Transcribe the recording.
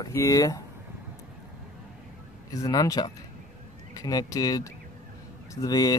Here is a nunchuck connected to the